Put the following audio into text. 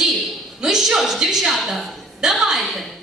Ну що ж, дівчата, давайте.